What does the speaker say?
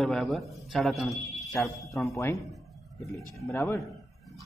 બરાબર 3.5, 4, 3 પોઈન્ટ એટલી છે, બરાબર.